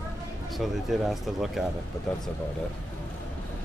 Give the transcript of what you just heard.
So they did ask to look at it, but that's about it.